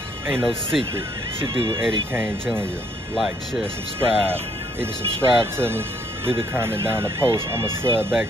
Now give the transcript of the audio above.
Ain't no secret. Should do Eddie Kane Jr. Like, share, subscribe. If you subscribe to me, leave a comment down the post. I'ma sub back.